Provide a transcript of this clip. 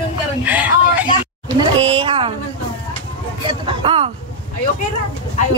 Okay, ah. Oh. Ay, okay ra. Ay,